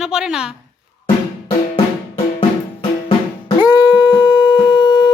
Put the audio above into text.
পড়ে না?